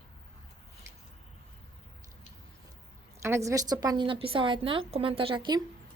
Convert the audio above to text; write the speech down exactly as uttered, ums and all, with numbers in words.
Aleks, wiesz, co pani napisała jedna? Komentarz jaki?